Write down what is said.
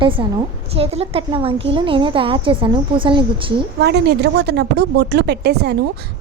చేశాను. చేతులకు కట్టిన వంకీలు నేనే తయారు చేశాను పూసల్ని గుచ్చి. వాడు నిద్రపోతున్నప్పుడు బొట్లు పెట్టేశాను.